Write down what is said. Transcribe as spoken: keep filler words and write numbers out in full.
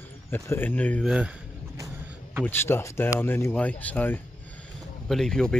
They're putting new uh, wood stuff down anyway, so I believe you'll be.